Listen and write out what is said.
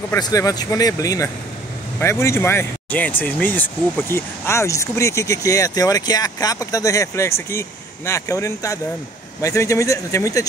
Parece que levanta tipo neblina. Mas é bonito demais. Gente, vocês me desculpam aqui. Ah, eu descobri aqui o que que é. Tem hora que é a capa que tá dando reflexo aqui. Na câmera não tá dando. Mas também tem muita.